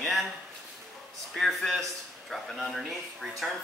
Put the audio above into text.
In, spear fist, dropping underneath, return.